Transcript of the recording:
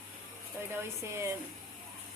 তো এটা হইছে।